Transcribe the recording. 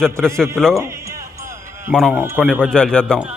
త్రిశతిలో మనం కొన్ని పద్యాలు చేద్దాం.